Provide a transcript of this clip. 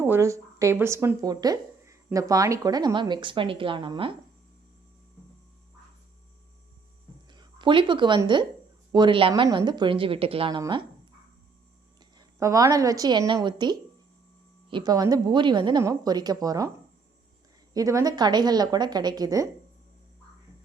ஒரு table spoon போட்டு இந்த பானி கூட நம்ம மிக்ஸ் பண்ணிக்கலாம். நம்ம புளிப்புக்கு வந்து ஒரு லெமன் வந்து பிழிஞ்சு விட்டுக்கலாம் நம்ம. இப்போ வாணல் வச்சு எண்ணெய் ஊற்றி இப்போ வந்து பூரி வந்து நம்ம பொரிக்க போகிறோம். இது வந்து கடைகளில் கூட கிடைக்கிது.